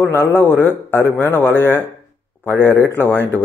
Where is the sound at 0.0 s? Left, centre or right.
Left.